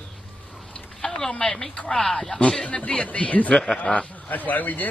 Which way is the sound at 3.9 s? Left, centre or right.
Left.